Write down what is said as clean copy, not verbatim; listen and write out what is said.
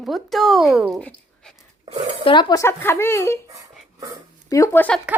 ভুতু, তোরা প্রসাদ খাবি? পিউ প্রসাদ খাবি?